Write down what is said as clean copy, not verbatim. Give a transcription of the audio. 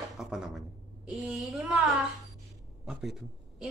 Apa namanya? Ini mah. Apa itu?